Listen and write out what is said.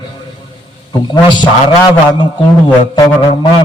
ટૂંકમાં સારા અનુકૂળ વાતાવરણમાં.